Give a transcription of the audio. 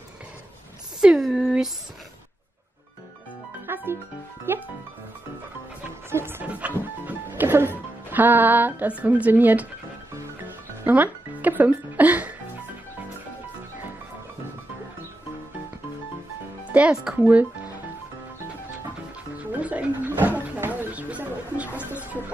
Süß. Hasi, ja. Sitz. Gib 5. Ha, das funktioniert. Nochmal. Gib 5. Der ist cool. So ist eigentlich nicht klar. Ich weiß aber auch nicht, was das für